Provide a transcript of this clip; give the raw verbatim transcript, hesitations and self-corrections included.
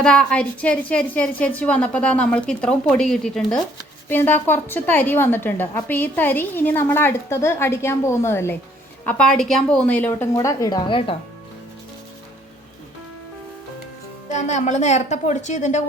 അതാ അരിച്ചരിച്ചരിച്ചരിച്ചരിച്ച് വന്നപ്പോൾ ദാ നമ്മൾക്ക് ഇത്രയും പൊടി കിട്ടിയിട്ടുണ്ട്. പിന്നെ ദാ കുറച്ച് തരി വന്നിട്ടുണ്ട്. അപ്പോൾ ഈ തരി ഇനി നമ്മൾ അടുത്തത് അടിക്കാൻ പോകുന്നതല്ലേ, അപ്പോൾ അടിക്കാൻ പോകുന്നതിലോട്ടും കൂടെ ഇടാം കേട്ടോ. ഇതാണ് നമ്മൾ നേരത്തെ പൊടിച്ച് ഇതിന്റെ.